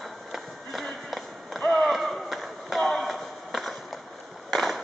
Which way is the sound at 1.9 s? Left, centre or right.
Centre.